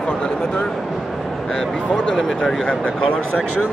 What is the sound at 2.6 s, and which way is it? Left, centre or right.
Speech, left.